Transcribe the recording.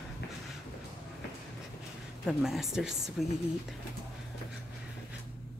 The master suite.